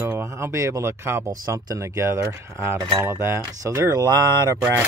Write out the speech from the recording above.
So I'll be able to cobble something together out of all of that. So there are a lot of brackets.